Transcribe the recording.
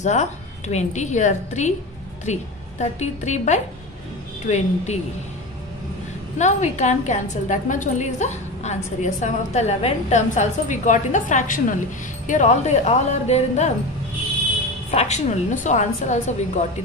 20, here 3, 3, 33 by 20. Now we can't cancel, that much only is the answer. Here sum of the 11 terms also we got in the fraction only. Here all are there in the fraction only, no? So answer also we got in.